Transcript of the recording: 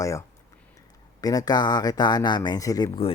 Kayo. Pinagkakakitaan namin si LiveGood.